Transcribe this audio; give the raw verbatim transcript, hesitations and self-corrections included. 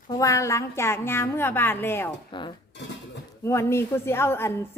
เพราะว่าหลังจากงานเมื่อบานแล้ว ค่ะ งวดนี้กูสิเอาอัน